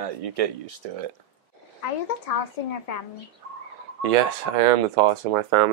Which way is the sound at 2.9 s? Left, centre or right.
Left.